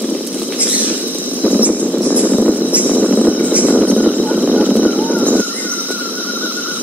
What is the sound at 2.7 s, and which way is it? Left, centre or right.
Vehicle, right.